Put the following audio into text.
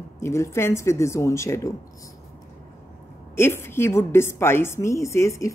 He will fence with his own shadow. If he would despise me, he says, if